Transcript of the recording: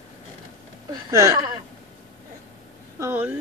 Oh.